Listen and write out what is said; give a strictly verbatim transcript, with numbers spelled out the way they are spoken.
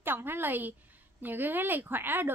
Chồng Hailey, nhiều khi Hailey khỏe được.